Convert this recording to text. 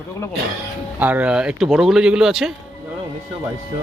আর একটু বড়গুলো যেগুলো আছে? 1900, 2200।